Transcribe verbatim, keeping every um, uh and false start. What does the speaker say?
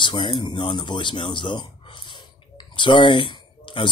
Swearing on the voicemails, though. Sorry. I was